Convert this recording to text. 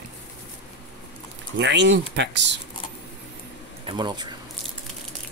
9 packs. And 1 ultra.